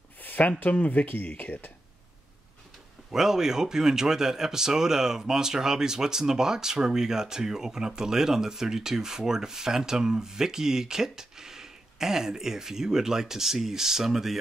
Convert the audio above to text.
Phantom Vicky kit. Well, we hope you enjoyed that episode of Monster Hobbies What's in the Box, where we got to open up the lid on the 32 Ford Phantom Vicky kit. And if you would like to see some of the